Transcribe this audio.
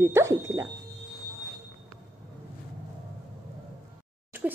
ହେଇଥିଲା।